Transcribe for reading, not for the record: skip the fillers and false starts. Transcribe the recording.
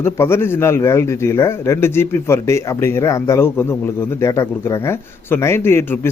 வந்து 15 நாள் வேலிடிட்டியில் 2 GB per day அப்படிங்கிற அந்த அளவுக்கு வந்து உங்களுக்கு வந்து டேட்டா கொடுக்குறாங்க. So 98 rupees.